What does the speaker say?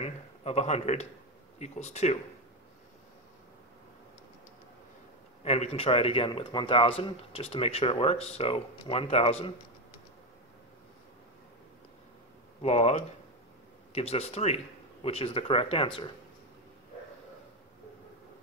Of 100 equals 2. And we can try it again with 1,000 just to make sure it works. So 1,000 log gives us 3, which is the correct answer.